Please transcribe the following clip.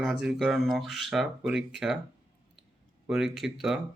হাজির করা নকশা পরীক্ষিত।